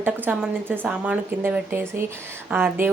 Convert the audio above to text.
వంటకు సంబంధించిన సామాను కింద పెట్టేసి ఆ దేవుడు.